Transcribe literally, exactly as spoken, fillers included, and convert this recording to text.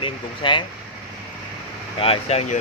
Đêm cũng sáng. Rồi sơn vừa.